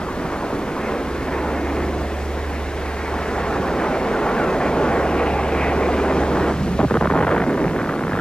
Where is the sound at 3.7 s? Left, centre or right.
Left.